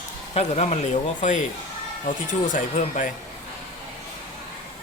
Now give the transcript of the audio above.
ถ้าเกิดว่ามันเหลวก็ค่อยเอาทิชชู่ใส่เพิ่มไป